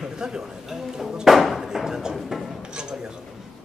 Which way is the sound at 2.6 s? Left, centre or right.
Centre.